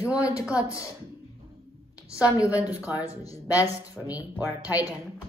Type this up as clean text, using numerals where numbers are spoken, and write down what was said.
If you want to cut some Juventus cards, which is best for me, or a Titan.